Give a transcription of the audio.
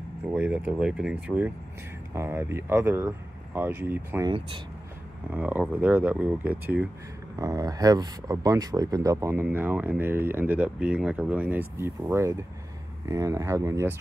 The way that they're ripening through. The other Auji plant over there that we will get to have a bunch ripened up on them now, and they ended up being like a really nice deep red. And I had one yesterday.